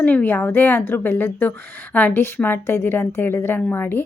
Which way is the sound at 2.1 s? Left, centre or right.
Left.